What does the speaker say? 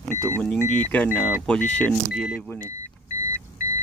Untuk meninggikan position gear lever ni.